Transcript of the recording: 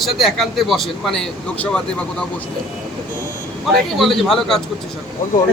সাথে একান্তে বসেন, মানে লোকসভাতে বা কোথাও বসলে অনেকেই বলে যে ভালো কাজ করছে সরকার।